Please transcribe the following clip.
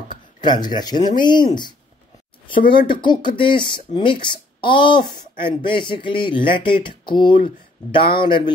Transgressions means. So we're going to cook this mix off and basically let it cool down, and we'll